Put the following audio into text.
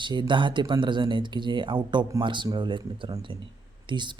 असे 10 ते 15 जण आहेत की जे out of marks मिळवले आहेत मित्रांनो त्यांनी 30.